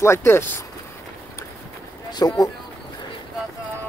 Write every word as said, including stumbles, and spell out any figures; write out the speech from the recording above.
Like this. So.